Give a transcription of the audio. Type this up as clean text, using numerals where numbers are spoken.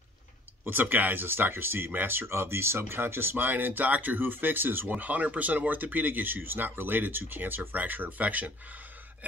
What's up, guys? It's Dr. Steve, master of the subconscious mind and doctor who fixes 100% of orthopedic issues not related to cancer, fracture, infection.